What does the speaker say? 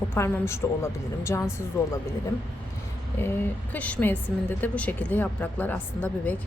Koparmamış da olabilirim, cansız da olabilirim. Kış mevsiminde de bu şekilde yapraklar aslında bebek.